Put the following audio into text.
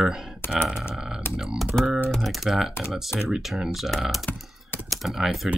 Number like that, and let's say it returns an i30.